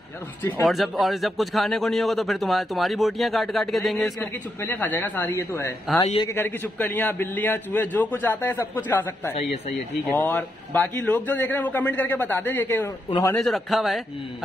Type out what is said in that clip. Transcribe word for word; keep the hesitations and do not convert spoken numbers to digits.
और जब और जब कुछ खाने को नहीं होगा तो फिर तुम्हारी तुम्हारी बोटियां काट काट के देंगे इसको। घर की छुपकलियां खा जाएगा सारी, ये तो है। हाँ, ये कि घर की छुपकलियां, बिल्लियां, चूहे, जो कुछ आता है सब कुछ खा सकता है। सही है सही है, ठीक है। और बाकी लोग जो देख रहे हैं वो कमेंट करके बता दें कि उन्होंने जो रखा हुआ है।